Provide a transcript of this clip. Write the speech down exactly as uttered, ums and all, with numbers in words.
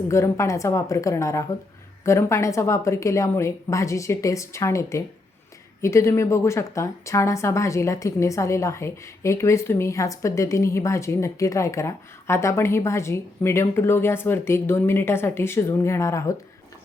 गरम पाण्याचा वापर करणार आहोत. गरम पाण्याचा वापर केल्यामुळे भाजीची टेस्ट छान येते. इथे तुम्ही बघू शकता, छान असा भाजीला थिकनेस आलेला आहे. एक वेळेस तुम्ही ह्याच पद्धतीने ही भाजी नक्की ट्राय करा. आता आपण ही भाजी medium to low गॅसवरती एक दोन मिनिटासाठी शिजवून घेणार आहोत.